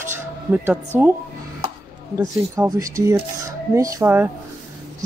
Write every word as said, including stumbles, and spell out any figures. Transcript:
mit dazu. Und deswegen kaufe ich die jetzt nicht, weil die